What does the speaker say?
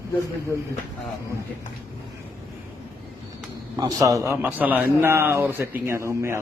மசாலா மசாலா என்ன ஒரு செட்டிங் அது உண்மையா.